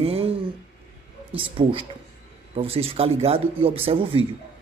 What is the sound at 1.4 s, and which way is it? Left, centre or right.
Speech, right.